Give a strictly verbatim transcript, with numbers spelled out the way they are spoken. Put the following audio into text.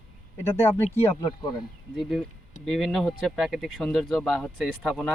এটাতে আপনি কি আপলোড করেন? যে বিভিন্ন হচ্ছে প্রাকৃতিক সৌন্দর্য বা হচ্ছে স্থাপনা।